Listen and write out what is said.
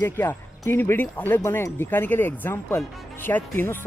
क्या तीन बिल्डिंग अलग बनाए दिखाने के लिए एग्जाम्पल, शायद तीनों।